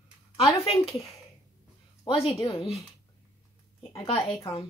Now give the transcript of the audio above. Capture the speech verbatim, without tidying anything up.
I don't think... What is he doing? I got Akon.